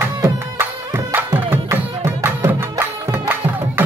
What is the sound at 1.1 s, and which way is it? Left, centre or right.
Music, right.